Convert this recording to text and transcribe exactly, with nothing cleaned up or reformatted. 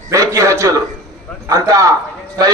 ಬೆಂಕಿ ಹಚ್ಚಿದ್ರು ಅಂತ. ಸ್ಥಳೀಯ.